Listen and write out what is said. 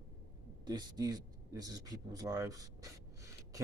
This is people's lives.